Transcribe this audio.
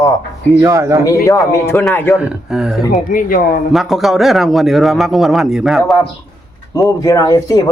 มีย่อยเนาะ มิยอ มิถุนายน เออ 16 มิยอ มักกว่าเก่าเด้อนะครับ งวดนี้เพิ่นว่ามักกว่างวดวันอีกนะครับ แต่ว่าหมู่พี่น้องเอฟซี